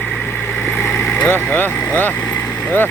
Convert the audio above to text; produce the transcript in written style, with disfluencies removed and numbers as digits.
เออ เออ เออ เออ